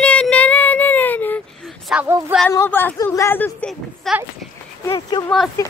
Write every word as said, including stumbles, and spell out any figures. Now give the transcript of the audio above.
Salvo.